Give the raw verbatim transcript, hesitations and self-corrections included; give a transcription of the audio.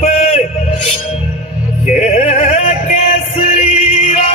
पे ये केसरी।